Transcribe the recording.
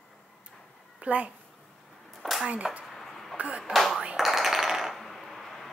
Play. Find it. Good boy.